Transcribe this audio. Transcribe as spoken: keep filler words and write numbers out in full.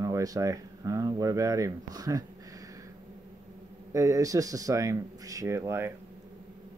Always say, huh, what about him? It's just the same shit, like.